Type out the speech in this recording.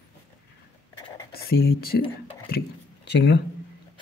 CH3. சரிங்களா?